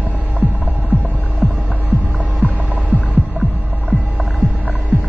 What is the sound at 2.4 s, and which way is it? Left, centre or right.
Music, right.